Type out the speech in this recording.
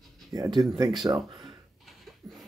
Yeah, I didn't think so.